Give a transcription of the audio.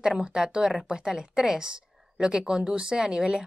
Termostato de respuesta al estrés, lo que conduce a niveles